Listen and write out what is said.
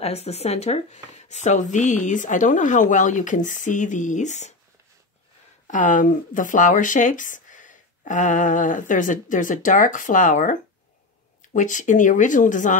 As the center. So these, I don't know how well you can see these, the flower shapes. There's a dark flower, which in the original design